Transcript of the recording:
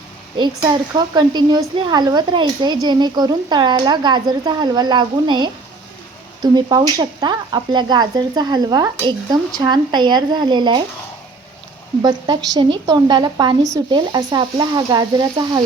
एकसारखं कंटिन्युअसली हलवत राहायचं आहे, जेणेकरून तळाला गाजरचा हलवा लागू नये. तुम्ही पाहू शकता, आपल्या गाजरचा हलवा एकदम छान तयार झालेला आहे. बघता क्षणी तोंडाला पाणी सुटेल असा आपला हा गाजराचा हलवा.